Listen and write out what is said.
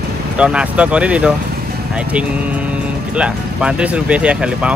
તો નાસ્તો કરી લીધો. I think કેટલા, 35 રૂપિયા થયા ખાલી. પાઉં.